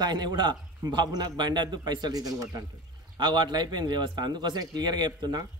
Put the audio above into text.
ఆయన కూడా బాబు నాకు బండి వద్దు, పైసలు రిటర్న్ కొట్టంటాడు. అట్లా అయిపోయింది వ్యవస్థ. అందుకోసం క్లియర్గా చెప్తున్నా.